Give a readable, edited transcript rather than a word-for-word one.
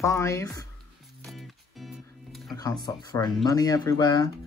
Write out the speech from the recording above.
5. I can't stop throwing money everywhere.